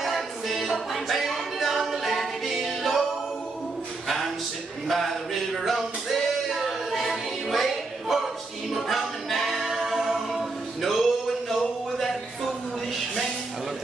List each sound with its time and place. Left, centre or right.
0.0 s music: centre
4.8 s music: centre
8.7 s a capella: centre
10.8 s a sound: centre